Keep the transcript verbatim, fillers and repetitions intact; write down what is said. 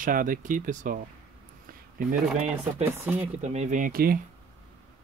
Aqui, pessoal. Primeiro vem essa pecinha que também vem aqui.